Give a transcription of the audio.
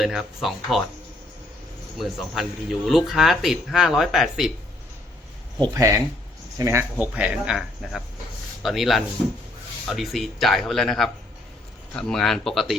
นะครับ2พอร์ต 12,000 BTU ลูกค้าติด 580 6 แผง ใช่ไหมฮะ 6 แผงอ่ะนะครับ ตอนนี้run เอา DC จ่ายเข้าไปแล้วนะครับทำงานปกติ